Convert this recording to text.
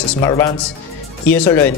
Smart Bands, y eso lo